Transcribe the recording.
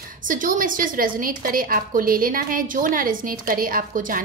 सो जो messages resonate करे आपको ले लेना है, जो ना रेजोनेट करे आपको जाने।